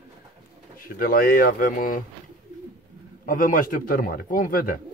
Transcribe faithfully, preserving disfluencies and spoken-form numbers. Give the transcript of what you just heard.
Și de la ei avem, avem așteptări mari. Vom vedea.